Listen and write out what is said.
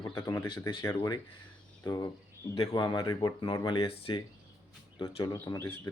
রিপোর্টটা তোমাদের সাথে শেয়ার করি। তো দেখো, আমার রিপোর্ট নর্মালি এসছে। তো চলো তোমাদের সাথে।